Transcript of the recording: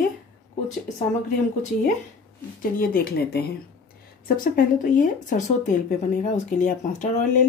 कुछ सामग्री हमको चाहिए, चलिए देख लेते हैं। सबसे पहले तो ये सरसों तेल पे बनेगा, उसके लिए आप मस्टर्ड ऑयल ले।